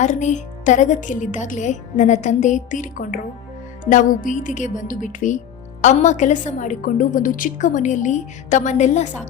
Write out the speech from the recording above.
6ನೇ ತರಗತಿಯಲ್ಲಿದ್ದಾಗಲೇ ನನ್ನ ತಂದೆ ತೀರಿಕೊಂಡ್ರು. ನಾವು ಬೀದಿಗೆ ಬಂದು ಬಿಟ್ವಿ. ಅಮ್ಮ ಕೆಲಸ ಮಾಡಿಕೊಂಡು ಒಂದು ಚಿಕ್ಕ ಮನೆಯಲ್ಲಿ ತಮ್ಮನ್ನೆಲ್ಲ.